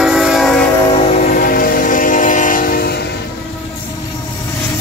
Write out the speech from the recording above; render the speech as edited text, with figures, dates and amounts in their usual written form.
(no speech)